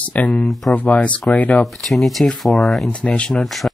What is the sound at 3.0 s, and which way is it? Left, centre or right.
Speech, centre.